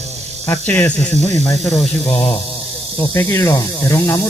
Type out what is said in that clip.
각지에서 성금이 많이 들어오시고 또 백일롱, 배롱나무.